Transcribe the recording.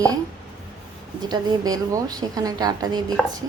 যেটা দিয়ে বেলবো সেখানে একটা আটা দিয়ে দিচ্ছি।